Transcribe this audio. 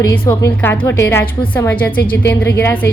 स्वप्नील काथवटे, राजपूत समाजाचे जितेंद्र गिरासे.